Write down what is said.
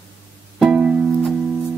(no speech)